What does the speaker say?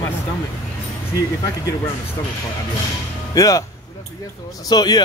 My stomach. See, if I could get around the stomach part, I'd be all right. Yeah. So yeah.